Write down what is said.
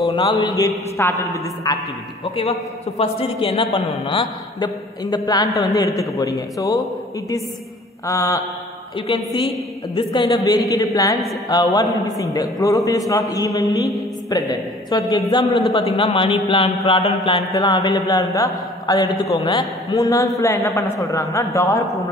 Now we will get started with this activity. ஓகேவா? So first இதுக்கு என்ன பண்ணணும்னா இந்த பிளான்ட்டை வந்து எடுத்துக்க போகிறீங்க. So it is you can see this kind of variegated plants, what will be seeing, the chlorophyll is not evenly spreaded. So அதுக்கு எக்ஸாம்பிள் வந்து பார்த்தீங்கன்னா money plant, croton plants எல்லாம் அவைலபிளாக இருந்தால் அதை எடுத்துக்கோங்க. 3 நாள் ஃபுல்லாக என்ன பண்ண சொல்கிறாங்கன்னா டார்க் ரூமில்.